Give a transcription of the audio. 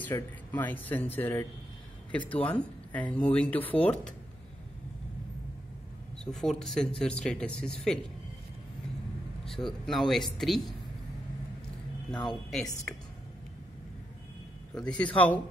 My sensor at fifth one and moving to fourth. So fourth sensor status is fill. So now S3, now S2. So this is how